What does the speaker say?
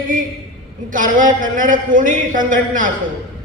की कारवाया करणाऱ्या कोणीही संघटना असो.